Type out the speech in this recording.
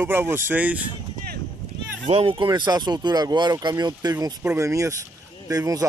Para vocês. Vamos começar a soltura agora. O caminhão teve uns probleminhas, teve uns